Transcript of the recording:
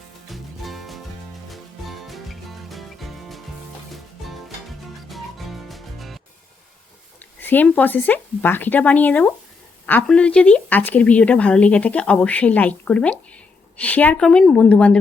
Same প্রসেসে বাকিটা বানিয়ে দেবো। আপনাদের যদি আজকের ভিডিওটা ভালো লেগে থাকে অবশ্যই লাইক করবেন, শেয়ার করবেন বন্ধুবান্ধব।